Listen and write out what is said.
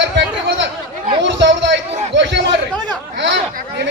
ಫ್ಯಾಕ್ಟ್ರಿಗಳದ 3500 ಘೋಷಣೆ ಮಾಡ್ರಿ.